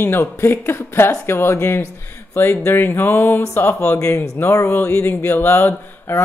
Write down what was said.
No pickup basketball games played during home softball games, nor will eating be allowed around.